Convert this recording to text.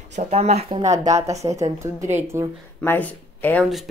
Só tá marcando a data, acertando tudo direitinho, mas é um dos